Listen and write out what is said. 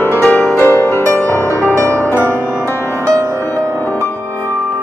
(no speech)